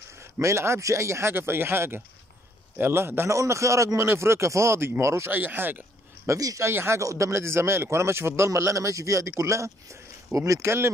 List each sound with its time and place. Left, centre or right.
0.2 s a man's voice: right
5.3 s speech: right
6.2 s speech: right
6.7 s a man's voice: right
7.0 s a man's voice: right